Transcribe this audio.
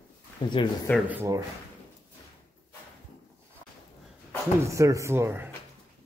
I think there's a third floor. There's the third floor.